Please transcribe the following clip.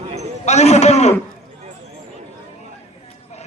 10 సెకండ్లు.